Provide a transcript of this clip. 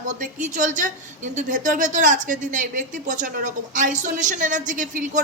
মধ্যে কি চলছে, কিন্তু ভেতর ভেতর আজকের দিনে এই ব্যক্তি প্রচণ্ড রকম আইসোলেশন এনার্জিকে ফিল।